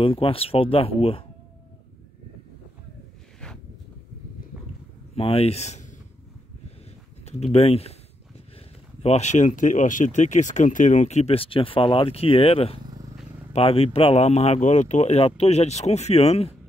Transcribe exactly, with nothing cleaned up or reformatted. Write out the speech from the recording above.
Com o asfalto da rua. Mas tudo bem. Eu achei, eu achei até que esse canteirão aqui, parece que tinha falado que era pago ir pra lá, mas agora eu tô, já tô já desconfiando.